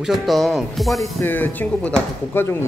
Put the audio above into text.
보셨던 쿠바리스 친구보다 더 고가종이.